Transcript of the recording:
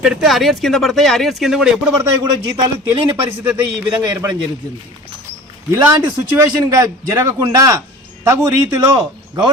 పెడితే అరియర్స్ కింద పడతాయి, అరియర్స్ కింద కూడా ఎప్పుడు పడతాయి కూడా జీతాలు తెలియని పరిస్థితి అయితే ఈ విధంగా ఏర్పడడం జరుగుతుంది. ఇలాంటి సిచ్యువేషన్ జరగకుండా తగు రీతిలో.